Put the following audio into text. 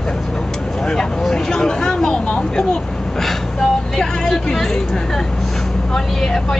Ja, is je handig aan, man. Kom op. So, Kijk eens even. Only for